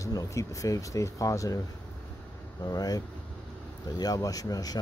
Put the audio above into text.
You know, keep the faith, stay positive. All right. But Yahweh Shemel.